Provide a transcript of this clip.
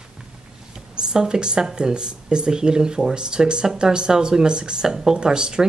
Self-acceptance is the healing force. To accept ourselves, we must accept both our strengths.